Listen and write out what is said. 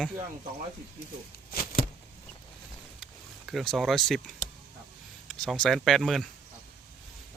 เครื่อง 210อีซู เครื่อง 210 280,000